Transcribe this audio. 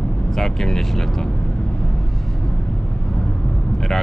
Całkiem nieźle to.